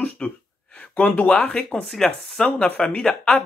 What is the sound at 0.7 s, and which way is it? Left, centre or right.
Speech, left.